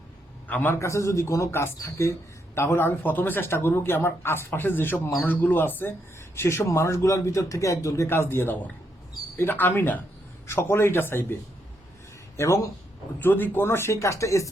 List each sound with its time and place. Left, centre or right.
0.4 s a man's voice: left
0.7 s a man's voice: left
1.5 s speech: left
6.3 s a man's voice: left
8.0 s speech: left
12.4 s a man's voice: left
13.1 s speech: left